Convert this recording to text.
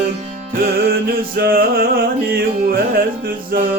Tu nizanî û ez dizanim.